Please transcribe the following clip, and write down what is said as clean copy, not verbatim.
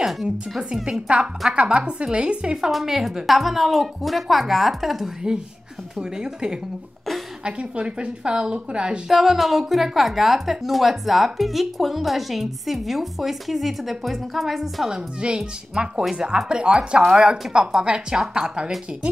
Em, tipo assim, tentar acabar com o silêncio e falar merda. Tava na loucura com a gata, adorei. Adorei o termo. Aqui em Floripa a gente fala loucuragem. Tava na loucura com a gata no WhatsApp e quando a gente se viu foi esquisito. Depois nunca mais nos falamos. Gente, uma coisa. Olha aqui, olha aqui, papai, tia Tata, olha aqui.